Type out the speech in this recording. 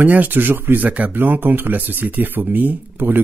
Témoignage toujours plus accablant contre la société FOMI pour le